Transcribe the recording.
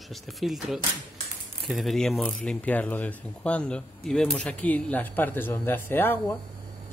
Este filtro que deberíamos limpiarlo de vez en cuando. Y vemos aquí las partes donde hace agua.